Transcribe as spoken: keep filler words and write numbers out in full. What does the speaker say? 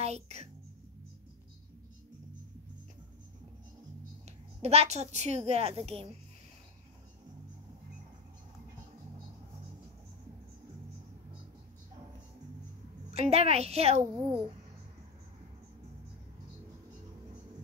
Like, the bats are too good at the game. And then I hit a wall.